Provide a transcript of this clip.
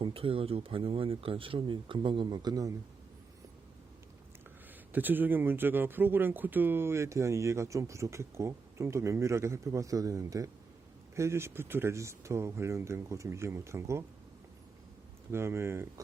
검토해가지고 반영하니까 실험이 금방금방 끝나네. 대체적인 문제가 프로그램 코드에 대한 이해가 좀 부족했고 좀 더 면밀하게 살펴봤어야 되는데, phase shift register 관련된 거 좀 이해 못한 거, 그 다음에.